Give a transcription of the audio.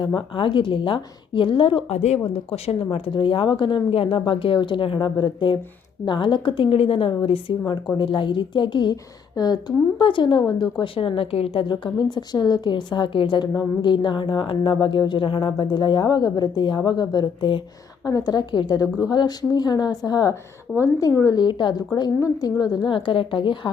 ಜಮಾ ಆಗಿರಲಿಲ್ಲ. ಎಲ್ಲರೂ ಅದೇ ಒಂದು ಕ್ವಶನ್ ಮಾಡ್ತಿದ್ರು, ಯಾವಾಗ ನಮಗೆ ಅನ್ನಭಾಗ್ಯ ಯೋಜನೆ ಹಣ ಬರುತ್ತೆ, 4 ತಿಂಗಳಿಂದ ನಾವು ರಿಸೀವ್ ಮಾಡ್ಕೊಂಡಿಲ್ಲ. ಈ ರೀತಿಯಾಗಿ ತುಂಬ ಜನ ಒಂದು ಕ್ವಶನನ್ನು ಕೇಳ್ತಾಯಿದ್ರು. ಕಮೆಂಟ್ ಸೆಕ್ಷನಲ್ಲೂ ಸಹ ಕೇಳ್ತಾಯಿದ್ರು, ನಮಗೆ ಇನ್ನೂ ಹಣ ಅನ್ನಭಾಗ್ಯ ಯೋಜನೆ ಹಣ ಬಂದಿಲ್ಲ, ಯಾವಾಗ ಬರುತ್ತೆ ಯಾವಾಗ ಬರುತ್ತೆ ಅನ್ನೋ ಥರ ಕೇಳ್ತಾಯಿದ್ರು. ಗೃಹಲಕ್ಷ್ಮಿ ಹಣ ಸಹ ಒಂದು ತಿಂಗಳು ಲೇಟ್ ಆದರೂ ಕೂಡ ಇನ್ನೊಂದು ತಿಂಗಳು ಅದನ್ನು ಕರೆಕ್ಟಾಗಿ.